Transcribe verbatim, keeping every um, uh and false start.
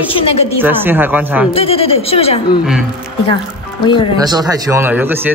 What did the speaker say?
去那个地方，在星海广场。对对对对，是不是？嗯。你看，我有人。那时候太穷了，有个鞋。